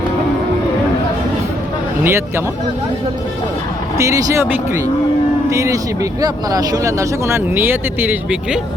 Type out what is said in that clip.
নিয়ত কেমন? 30-এও বিক্রি, 30-ই বিক্রি। আপনারা শুনলেন দর্শক, ওনার নিয়তে 30 বিক্রি।